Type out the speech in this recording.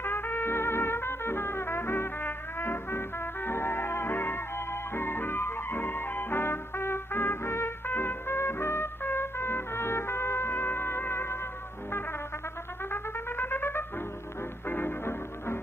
(no speech)